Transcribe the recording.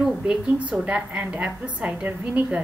2. Baking soda and apple cider vinegar.